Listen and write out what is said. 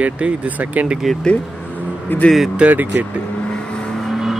கேட்டு, இது செகண்ட் கேட்டு, இது தேர்டு கேட்டு.